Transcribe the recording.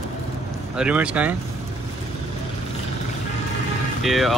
हरी मिर्च कहाँ है? ये।